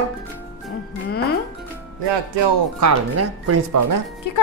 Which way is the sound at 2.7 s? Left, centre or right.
Right.